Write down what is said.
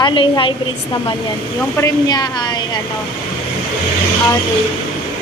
Alloy hybrids naman yan. Yung frame niya ay ano, alloy.